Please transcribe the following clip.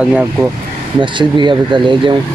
मैं आपको मस्जिद भी क्या पता ले जाऊँ।